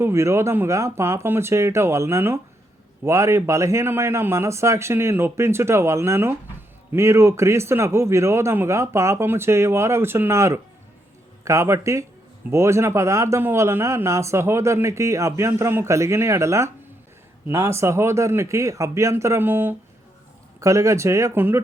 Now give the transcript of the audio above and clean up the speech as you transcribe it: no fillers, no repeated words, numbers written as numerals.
విరోధముగా పాపము చేయుట వలనను, వారి బలహీనమైన మనస్సాక్షిని నొప్పించుట వలనను మీరు క్రీస్తునకు విరోధముగా పాపము చేయువారగుచున్నారు. కాబట్టి భోజన పదార్థము వలన నా సహోదరునికి అభ్యంతరము కలిగిన ఎడల నా సహోదరునికి అభ్యంతరము కలుగజేయకుండుట.